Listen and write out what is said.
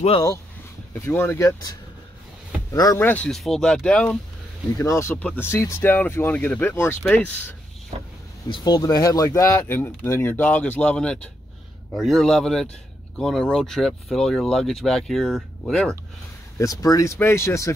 Well, if you want to get an armrest, you just fold that down. You can also put the seats down if you want to get a bit more space. Just fold them ahead like that, and then your dog is loving it, or you're loving it. Going on a road trip, fit all your luggage back here, whatever. It's pretty spacious.